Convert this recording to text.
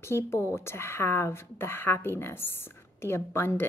People to have the happiness, the abundance.